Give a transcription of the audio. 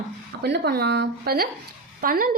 அப்போ என்ன பண்ணலாம் பாருங்க, 12.